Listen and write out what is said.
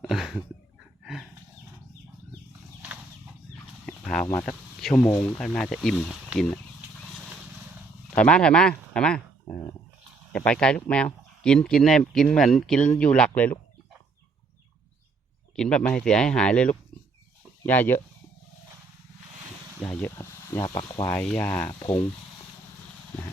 พาออกมาสักชั่วโมงก็น่าจะอิ่มครับกินอะ ถอยมาถอยมาถอยมา อย่าไปไกลลูกแมว กินกินให้กินเหมือนกินอยู่หลักเลยลูก กินแบบไม่ให้เสียให้หายเลยลูก หญ้าเยอะ หญ้าเยอะครับหญ้าปักควายหญ้าพง นะฮะ